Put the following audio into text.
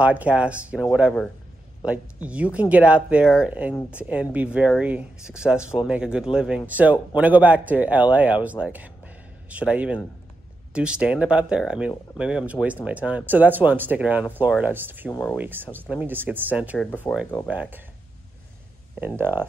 Podcast, you know, whatever. Like, you can get out there and be very successful and make a good living. So when I go back to LA, I was like, should I even do stand-up out there? I mean, maybe I'm just wasting my time. So that's why I'm sticking around in Florida just a few more weeks. I was like, let me just get centered before I go back and